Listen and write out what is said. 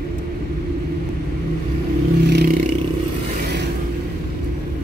(no speech)